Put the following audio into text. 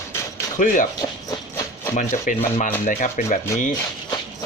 เคลือบ มันจะเป็นมันๆนะครับเป็นแบบนี้